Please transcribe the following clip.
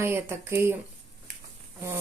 Має такий.